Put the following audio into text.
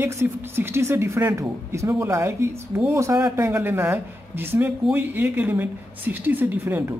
एक 60 से डिफरेंट हो। इसमें बोला है कि वो सारा ट्रायंगल लेना है जिसमें कोई एक एलिमेंट 60 से डिफरेंट हो।